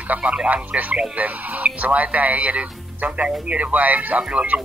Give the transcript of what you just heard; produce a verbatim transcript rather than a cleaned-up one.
From the ancestors them. So my time you hear the, sometimes you hear the vibes, I blow through.